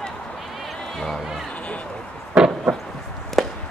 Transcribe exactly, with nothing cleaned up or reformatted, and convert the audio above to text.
Da, da.